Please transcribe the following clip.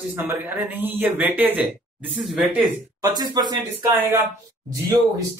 Number के। अरे नहीं, ये वेटेज है, this is weightage. 25% इसका आएगा, जियो।